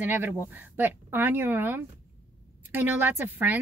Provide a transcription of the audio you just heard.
Inevitable. But on your own, I know lots of friends.